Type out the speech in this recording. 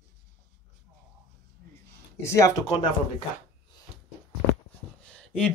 You see, I have to come down from the car. He